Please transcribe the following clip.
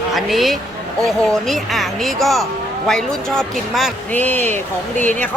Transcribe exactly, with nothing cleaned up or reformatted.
อันนี้โอ้โห นี่อ่างนี่ก็วัยรุ่นชอบกินมาก นี่ของดีเนี่ยเขา